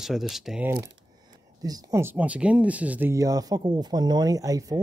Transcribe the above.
Also the stand. This, once again, this is the Focke-Wulf 190 A4.